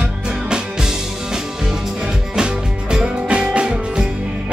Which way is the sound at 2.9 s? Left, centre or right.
Centre.